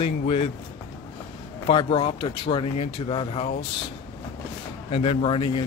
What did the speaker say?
With fiber optics running into that house and then running